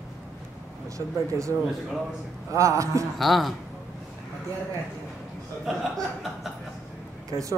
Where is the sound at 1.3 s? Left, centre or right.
Right.